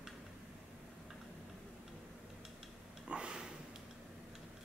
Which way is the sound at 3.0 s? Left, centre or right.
Centre.